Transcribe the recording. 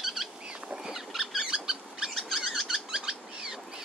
(no speech)